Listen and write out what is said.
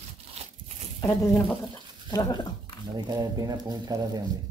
Ahora te doy una patata. Te la has ganado. En vez de cara de pena, pon cara de hambre.